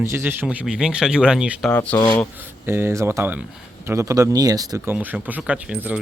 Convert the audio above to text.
Gdzieś jeszcze musi być większa dziura niż ta, co załatałem. Prawdopodobnie jest, tylko muszę ją poszukać, więc zaraz.